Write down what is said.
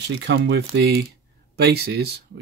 Actually come with the bases.